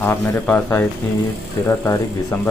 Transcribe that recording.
आप मेरे पास आई थी 13 तारीख दिसंबर।